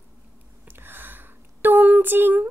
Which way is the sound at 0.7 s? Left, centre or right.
Right.